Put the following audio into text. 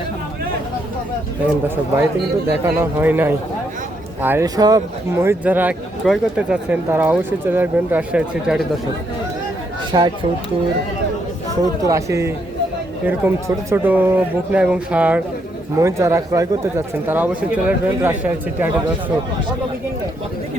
দেখেন দর্শক, বাড়িতে কিন্তু দেখানো হয় নাই। আর এসব মহিষ যারা ক্রয় করতে চাচ্ছেন তারা অবশ্যই চলে আসবেন রাজশাহী সিটি হাটে দর্শক। 60, 70, 70, 80 এরকম ছোট ছোট বকনা এবং ষাঁড় মহিষ যারা ক্রয় করতে চাচ্ছেন তারা অবশ্যই চলে আসবেন রাজশাহী সিটি হাটে দর্শক।